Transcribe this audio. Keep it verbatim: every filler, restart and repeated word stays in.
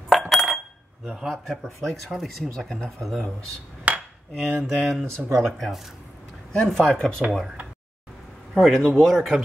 The hot pepper flakes, hardly seems like enough of those. And then some garlic powder. And five cups of water. All right, and the water comes